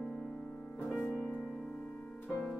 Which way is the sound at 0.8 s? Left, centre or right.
Centre.